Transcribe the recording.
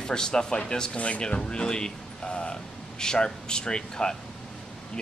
For stuff like this, because I get a really sharp, straight cut. You